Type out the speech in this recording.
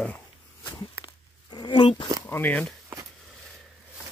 Loop on the end.